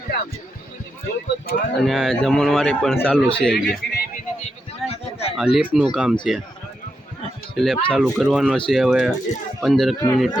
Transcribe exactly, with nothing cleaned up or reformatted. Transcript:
અને આ જમણવારે પણ ચાલુ છે અહીંયા. આ લિફ્ટનું કામ છે, સ્લેબ ચાલુ કરવાનો છે હવે પંદર મિનિટ.